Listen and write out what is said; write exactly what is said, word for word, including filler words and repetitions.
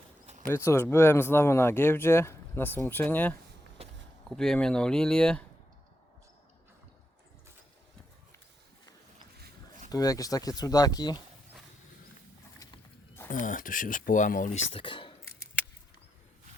No i cóż, byłem znowu na giełdzie, na Słomczynie. Kupiłem jedną lilię. Tu jakieś takie cudaki. A, tu się już połamał listek.